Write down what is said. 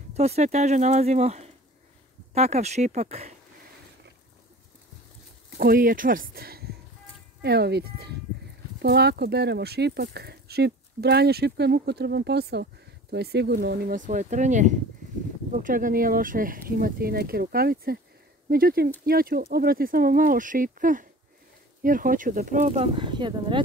To sve teže nalazimo takav šipak koji je čvrst. Evo vidite. Polako beremo šipak. Branje šipka je mukotrpan posao. To je sigurno, on ima svoje trnje, zbog čega nije loše imati i neke rukavice. Međutim, ja ću obrati samo malo šipka, jer hoću da probam jedan recept.